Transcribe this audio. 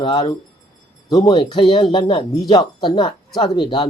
တာတို့ သို့မဟုတ် ခရမ်းလက်နက်မီးကျောက်သေနတ်စသဖြင့် ဒါ